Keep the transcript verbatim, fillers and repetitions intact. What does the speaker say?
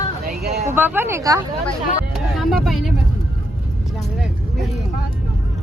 उभा पण आहे का? थांबा, पहिल्यापासून.